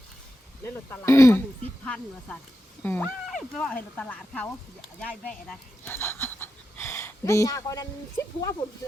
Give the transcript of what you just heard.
แล้วรถตลาดก็หนึ่ง 10,000 ว่าซั่น ว้าย ไปว่าให้รถตลาดเขา ยายแม่นะ ดี ยาคอยนั้น 10 หัวพุ่น